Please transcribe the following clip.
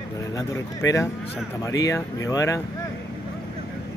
Don Hernando recupera, Santa María, Guevara.